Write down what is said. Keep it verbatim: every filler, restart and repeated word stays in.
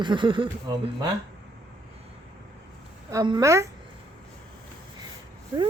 엄마? 엄마?